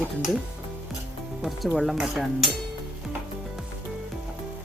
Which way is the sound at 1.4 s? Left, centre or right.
Centre.